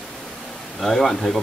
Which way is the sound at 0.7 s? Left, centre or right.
Centre.